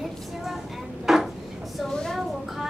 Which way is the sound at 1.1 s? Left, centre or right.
Centre.